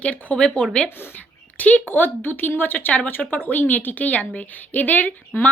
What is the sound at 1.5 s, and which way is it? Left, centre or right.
A woman's voice, left.